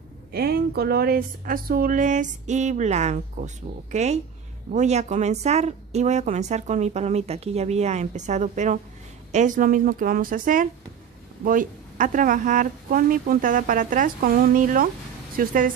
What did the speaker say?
En colores azules y blancos, ¿ok? Voy a comenzar y voy a comenzar con mi palomita. Aquí ya había empezado, pero es lo mismo que vamos a hacer. Voy a trabajar con mi puntada para atrás con un hilo. Si ustedes